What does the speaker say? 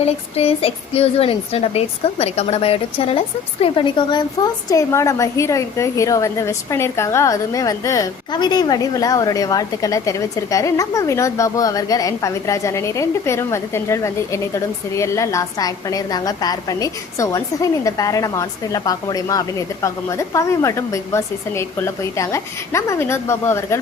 Express exclusive and instant அப்டேட்ஸ்க்கு மறக்காம நம்ம YouTube சேனலை சப்ஸ்கிரைப் பண்ணிக்கோங்க. ஃபர்ஸ்ட் டைமாக நம்ம ஹீரோயினுக்கு ஹீரோ வந்து விஷ் பண்ணியிருக்காங்க. அதுவுமே வந்து கவிதை வடிவில் அவருடைய வாழ்த்துக்களை தெரிவிச்சிருக்காரு. நம்ம வினோத் பாபு அவர்கள் அண்ட் பவித்ரா ஜனனி ரெண்டு பேரும் வந்து தென்றல் வந்து என்னை தொடும் சீரியலில் லாஸ்ட்டாக ஆக்ட் பண்ணியிருந்தாங்க பேர் பண்ணி. So once again இந்த பேரை நம்ம ஆன் ஸ்க்ரீனில் பார்க்க முடியுமா அப்படின்னு எதிர்பார்க்கும் போது பவி மட்டும் Bigg Boss season 8குள்ளே போயிட்டாங்க. நம்ம வினோத் பாபு அவர்கள்.